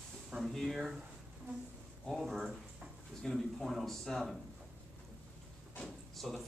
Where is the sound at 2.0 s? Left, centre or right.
Centre.